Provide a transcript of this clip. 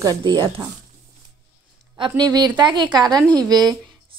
कर दिया था। अपनी वीरता के कारण ही वे।